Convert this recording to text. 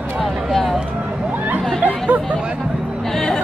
Oh no.